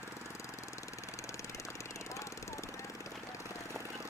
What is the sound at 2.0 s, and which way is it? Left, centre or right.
Vehicle, left.